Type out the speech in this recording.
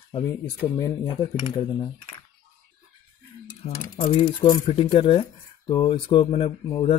अभी इसको मेन यहाँ पर फिटिंग कर देना है। हाँ, अभी इसको हम फिटिंग कर रहे हैं, तो इसको मैंने उधर।